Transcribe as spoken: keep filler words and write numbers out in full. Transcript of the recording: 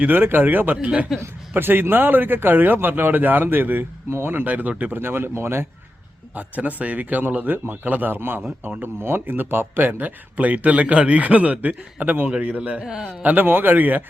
ഇതുവരെ കഴുകാൻ പറ്റില്ല. പക്ഷെ ഇന്നാളൊരിക്കൽ കഴുകാൻ പറഞ്ഞ ഞാനെന്ത് ചെയ്ത്, മോനുണ്ടായിരുന്നു തൊട്ടി പറഞ്ഞ അവൻ, മോനെ അച്ഛനെ സേവിക്കുക എന്നുള്ളത് മക്കളെ ധർമ്മമാണ്, അതുകൊണ്ട് മോൻ ഇന്ന് പപ്പ എന്റെ പ്ലേറ്റെല്ലാം കഴുകിക്കണം പറ്റി. എന്റെ മോൻ കഴുകിയില്ലല്ലേ? എന്റെ മോൻ കഴുകിയ.